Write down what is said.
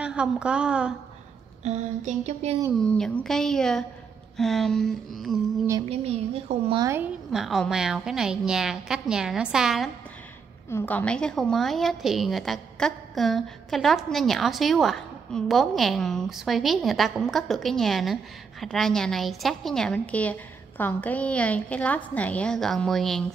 Nó không có chen chúc với những cái giống như những cái khu mới mà ồn ào. Cái này nhà cách nhà nó xa lắm. Còn mấy cái khu mới á, thì người ta cất cái lot nó nhỏ xíu à, 4.000 square feet người ta cũng cất được cái nhà nữa. Thật ra nhà này sát cái nhà bên kia, còn cái lot này á, gần 10.000.